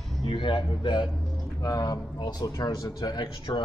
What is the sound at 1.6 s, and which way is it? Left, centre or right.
A man's voice, left.